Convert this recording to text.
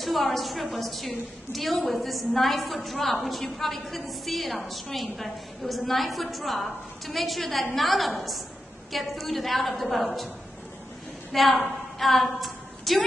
2 hours trip was to deal with this 9-foot drop, which you probably couldn't see it on the screen, but it was a 9-foot drop to make sure that none of us get booted out of the boat. Now, during